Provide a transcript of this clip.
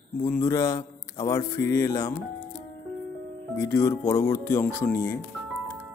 বন্ধুরা, আবার ফিরে এলাম ভিডিওর পরবর্তী অংশ নিয়ে।